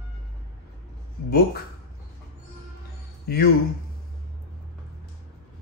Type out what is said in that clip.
Book, you.